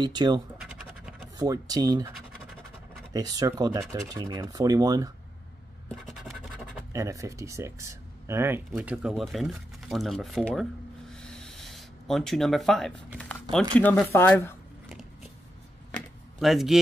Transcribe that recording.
42, 14. They circled that 13, man. 41 and a 56. All right, we took a whooping on number 4. On to number 5. On to number 5. Let's get